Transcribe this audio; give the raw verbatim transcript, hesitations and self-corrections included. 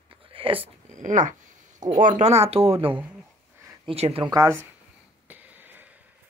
Rest, na, cu ordonatul, nu. Nici într-un caz.